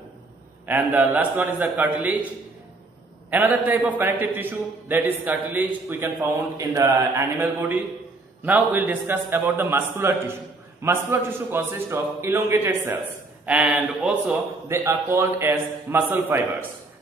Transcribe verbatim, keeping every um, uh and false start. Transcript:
And the last one is the cartilage. Another type of connective tissue, that is cartilage, we can found in the animal body. Now we'll discuss about the muscular tissue. Muscular tissue consists of elongated cells, and also they are called as muscle fibers.